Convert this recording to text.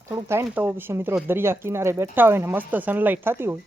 થોડુંક થાય ને તો પછી મિત્રો દરિયા કિનારે બેઠા હોય ને મસ્ત સનલાઇટ થતી હોય.